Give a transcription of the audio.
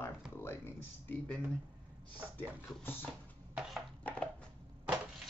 For the Lightning, Steven Stamkos.